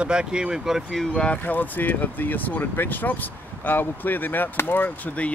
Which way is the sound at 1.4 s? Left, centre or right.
Left.